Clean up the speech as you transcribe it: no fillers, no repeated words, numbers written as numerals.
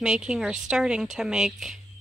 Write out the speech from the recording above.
Making or starting to make.